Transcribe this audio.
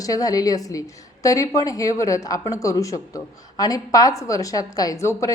झालेली असली तरी पण हे व्रत आपण करू शकतो. आणि 5 वर्षात काय, जोपर्यंत.